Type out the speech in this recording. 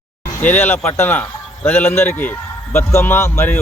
చేర్యాల పట్టణ ప్రజలందరికీ బతుకమ్మ మరియు